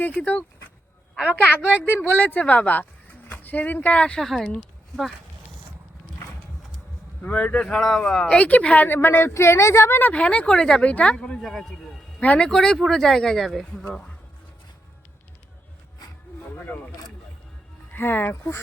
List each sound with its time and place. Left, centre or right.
0.1 s speech: centre
4.2 s speech: centre
7.2 s speech: left
9.3 s speech: left
10.0 s speech: centre
12.2 s speech: left
12.5 s speech: centre
17.9 s speech: left